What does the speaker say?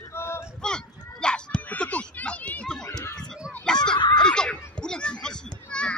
Lâche, je te touche. Là, je te vois. Lâche-le, allez, go. Merci.